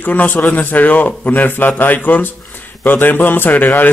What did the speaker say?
Iconos solo es necesario poner Flaticons, pero también podemos agregar